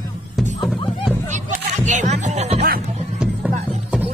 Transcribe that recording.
Ikut lagi.